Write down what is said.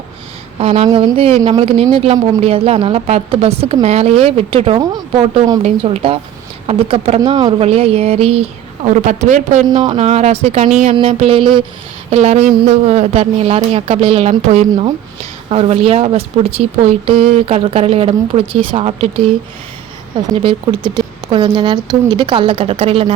நாங்கள் வந்து நம்மளுக்கு நின்றுட்டுலாம் போக முடியாதுல்ல, அதனால் 10 பஸ்ஸுக்கு மேலேயே விட்டுட்டோம், போட்டோம் அப்படின்னு சொல்லிட்டு. அதுக்கப்புறம் தான் ஒரு வழியாக ஏறி ஒரு 10 பேர் போயிருந்தோம். நான், ராசு, கனி, அண்ணன், பிள்ளைகள் எல்லோரும், இந்த தரணி எல்லோரும், என் அக்கா பிள்ளைகள் எல்லோரும் போயிருந்தோம். ஒரு வழியாக பஸ் பிடிச்சி போயிட்டு கடற்கரையில் இடமும் பிடிச்சி சாப்பிட்டுட்டு கொஞ்சம் பேர் கொடுத்துட்டு கொஞ்ச நேரம் தூங்கிட்டு காலைல கடற்கரையில்.